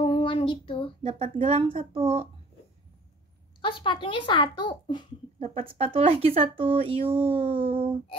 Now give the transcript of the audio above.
Unguan gitu. Dapat gelang satu. Kok sepatunya satu? Dapat sepatu lagi satu. Yuk.